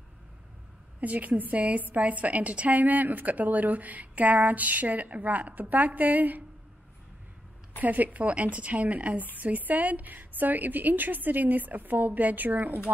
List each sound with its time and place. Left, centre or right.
1.0 s a woman's voice: right
7.8 s a woman's voice: right